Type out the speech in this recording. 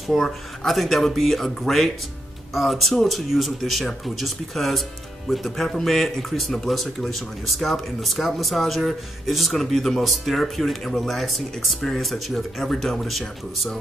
For I think that would be a great tool to use with this shampoo, just because with the peppermint increasing the blood circulation on your scalp and the scalp massager, it's just going to be the most therapeutic and relaxing experience that you have ever done with a shampoo. So